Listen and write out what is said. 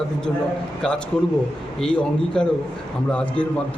তাদের জন্য কাজ করব, এই অঙ্গীকারও আমরা আজকের মাধ্যমে।